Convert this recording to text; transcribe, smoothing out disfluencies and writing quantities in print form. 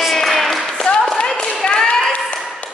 So good, you guys.